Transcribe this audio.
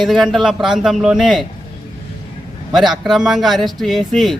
5 గంటల ప్రాంతంలోనే మరి అక్రమంగా అరెస్టు చేసి.